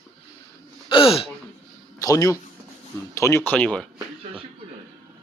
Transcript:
더뉴? 더뉴 카니발. 2019년.